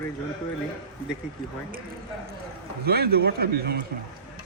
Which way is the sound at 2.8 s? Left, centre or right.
Right.